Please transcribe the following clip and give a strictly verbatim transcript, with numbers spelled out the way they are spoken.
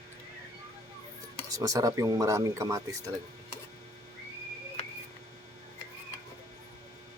Mas masarap yung maraming kamatis talaga.